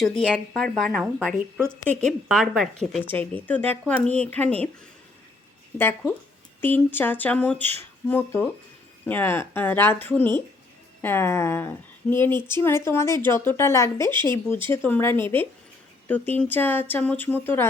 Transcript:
যদি একবার বানাও বাড়ির প্রত্যেকে বারবার খেতে চাইবে। তো দেখো আমি এখানে দেখো 3 চা চামচ মতো রাঁধুনি নিয়ে নিচ্ছি, মানে তোমাদের যতটা লাগবে সেই বুঝে তোমরা নেবে। তো 3 চা চামচ মতো।